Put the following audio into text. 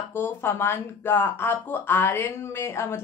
आपको फमान, आपको आर्यन में।